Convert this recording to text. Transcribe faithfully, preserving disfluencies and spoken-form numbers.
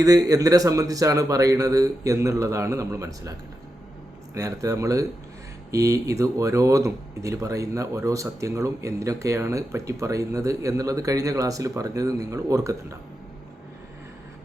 ഇത് എന്തിനെ സംബന്ധിച്ചാണ് പറയുന്നത് എന്നുള്ളതാണ് നമ്മൾ മനസ്സിലാക്കേണ്ടത്. നേരത്തെ നമ്മൾ ഈ ഇത് ഓരോന്നും ഇതിൽ പറയുന്ന ഓരോ സത്യങ്ങളും എന്തിനൊക്കെയാണ് പറ്റി പറയുന്നത് എന്നുള്ളത് കഴിഞ്ഞ ക്ലാസ്സിൽ പറഞ്ഞത് നിങ്ങൾ ഓർക്കുന്നുണ്ടാവും.